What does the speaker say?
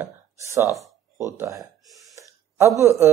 साफ होता है। अब।